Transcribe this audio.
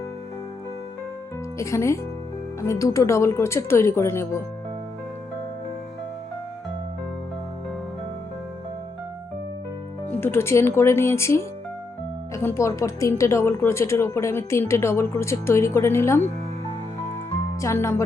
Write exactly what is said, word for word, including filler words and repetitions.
এখানে আমি দুটো ডবল ক্রোচেট তৈরি করে নেব। দুটো চেন করে নিয়েছি। এখন পরপর তিনটে ডবল ক্রোচেটের ওপরে আমি তিনটে ডবল ক্রোচেট তৈরি করে নিলাম। চার নাম্বার।